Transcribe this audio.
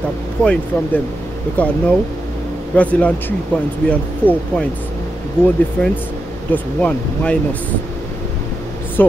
A point from them, because now Brazil on 3 points, we on 4 points. The goal difference just 1 minus. So.